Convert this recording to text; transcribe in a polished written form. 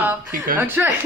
Keep going. I'm trying.